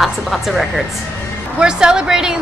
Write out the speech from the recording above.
Lots and lots of records. We're celebrating.